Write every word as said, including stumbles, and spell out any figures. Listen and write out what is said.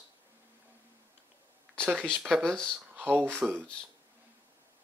Turkish peppers, Whole Foods.